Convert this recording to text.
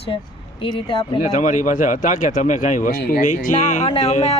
છે એ રીતે આપેલા. અને તમારી પાસે હતા કે તમે કાંઈ વસ્તુ વેચી ના, અને કે? અમે.